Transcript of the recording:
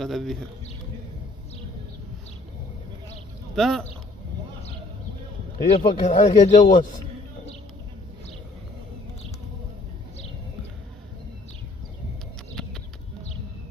لا تأذيها. لا. هي فكرت حالك يتجوز.